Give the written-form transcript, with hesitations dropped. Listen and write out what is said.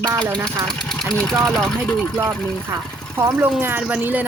บ้านแล้วนะคะ อันนี้ก็ลองให้ดูอีกรอบนึงค่ะ พร้อมลงงานวันนี้เลย